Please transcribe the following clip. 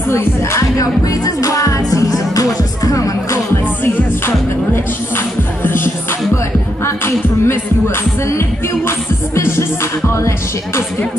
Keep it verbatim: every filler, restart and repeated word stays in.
Sleazy. I got reasons why I tease you. Boys just come and go like seasons. Fucking delicious. But I ain't promiscuous, and if you were suspicious, all that shit is.